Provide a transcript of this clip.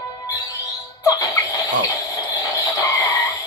Oh.